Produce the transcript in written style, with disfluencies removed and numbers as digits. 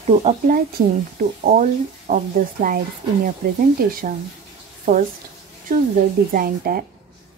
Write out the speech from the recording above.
To apply theme to all of the slides in your presentation, first choose the Design tab.